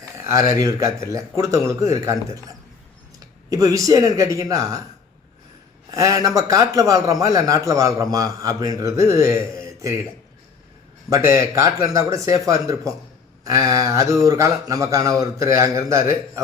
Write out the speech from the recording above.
ஆறு அறிவு இருக்கா தெரியல, கொடுத்தவங்களுக்கும் இருக்கான்னு தெரியல. இப்போ விஷயம் என்னென்னு கேட்டிங்கன்னா, நம்ம காட்டில் வாழ்கிறோமா இல்லை நாட்டில் வாழ்கிறோமா அப்படின்றது தெரியல. பட்டு காட்டில் இருந்தால் கூட சேஃபாக இருந்திருப்போம். அது ஒரு காலம். நமக்கான ஒருத்தர் அங்கே இருந்தார்.